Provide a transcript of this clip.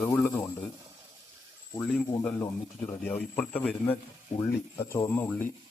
വേവുള്ളത് കൊണ്ട് ഉള്ളിയും കൂന്തലും ഒന്നിച്ചിട്ട് റെഡിയാവും. ഇപ്പോഴത്തെ വരുന്ന ഉള്ളി, ആ ചുവന്ന ഉള്ളി.